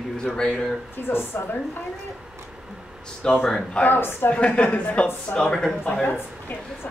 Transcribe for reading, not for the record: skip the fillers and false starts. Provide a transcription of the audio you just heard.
He was a raider. He's a southern pirate? Stubborn pirate. Oh, stubborn pirate. Stubborn pirate. That's not.